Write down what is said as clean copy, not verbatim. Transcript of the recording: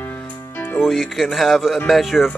Or you can have a measure of